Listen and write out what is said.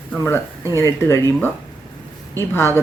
നമ്മൾ ഇങ്ങനെ ഇട്ട് കഴിയുമ്പോൾ ഈ ഭാഗത്ത്.